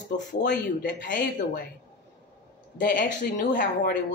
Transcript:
Before you that paved the way, they actually knew how hard it